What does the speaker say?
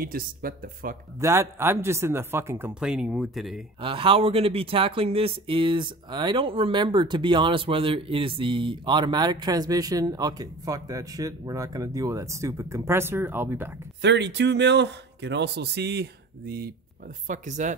Just what the fuck? That I'm just in the fucking complaining mood today. How we're going to be tackling this is, I don't remember, to be honest, whether it is the automatic transmission. Okay, fuck that shit. We're not going to deal with that stupid compressor. I'll be back. 32 mil. You can also see the, what the fuck is that?